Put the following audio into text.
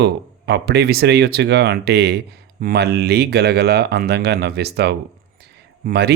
అప్పుడే విసిరేయొచ్చుగా అంటే మళ్ళీ గలగల అందంగా నవ్వేస్తావు. మరీ.